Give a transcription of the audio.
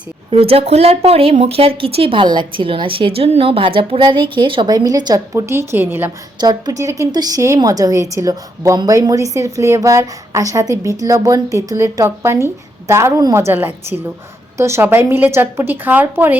রোজা খোলার পরে মুখে আর কিছুই ভাল লাগছিল না, সেজন্য ভাজা পোড়া রেখে সবাই মিলে চটপটিই খেয়ে নিলাম। চটপটিটা কিন্তু সেই মজা হয়েছিল, বোম্বাই মরিচের ফ্লেভার আর সাথে বিট লবণ, তেঁতুলের টক পানি, দারুণ মজা লাগছিল। তো সবাই মিলে চটপটি খাওয়ার পরে।